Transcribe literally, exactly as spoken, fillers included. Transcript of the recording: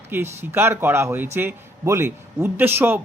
স্বীকার করা হয়েছে বলে উদ্দেশ্য।